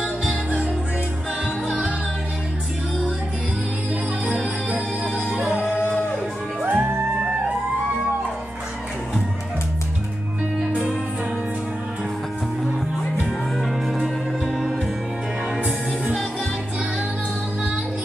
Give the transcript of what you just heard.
Never break my heart in two again. If I got down on my